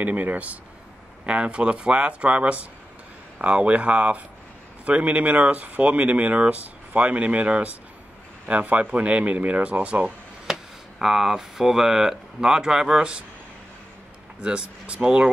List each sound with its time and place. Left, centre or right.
0.0 s speech: right
10.4 s speech: centre
14.4 s speech: centre